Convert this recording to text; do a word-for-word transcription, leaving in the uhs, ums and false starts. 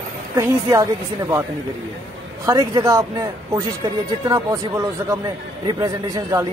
कहीं से आगे किसी ने बात नहीं करी है। हर एक जगह आपने कोशिश करी है, जितना पॉसिबल हो सका हमने रिप्रेजेंटेशन डाली।